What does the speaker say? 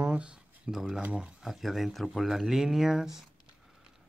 Doblamos hacia adentro por las líneas.